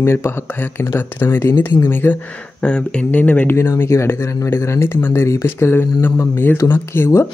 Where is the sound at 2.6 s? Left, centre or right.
Centre.